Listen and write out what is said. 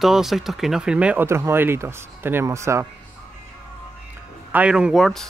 Todos estos que no filmé, otros modelitos. Tenemos a Iron Words.